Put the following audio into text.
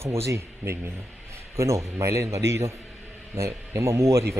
Không có gì, mình cứ nổ máy lên và đi thôi. Đấy, nếu mà mua thì phải.